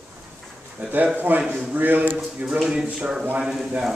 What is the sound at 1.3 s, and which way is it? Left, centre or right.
Speech, right.